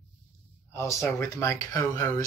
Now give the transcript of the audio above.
Also with my co-host.